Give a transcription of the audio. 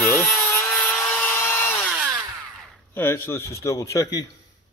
All right, so let's just double check it.